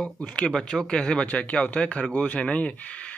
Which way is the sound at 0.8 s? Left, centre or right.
Centre.